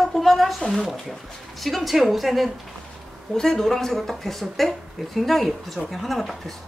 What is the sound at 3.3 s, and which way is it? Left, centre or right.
A woman's voice, centre.